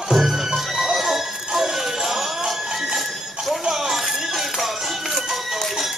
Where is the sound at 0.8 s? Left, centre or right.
Centre.